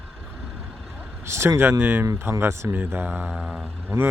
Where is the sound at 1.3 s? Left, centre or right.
Right.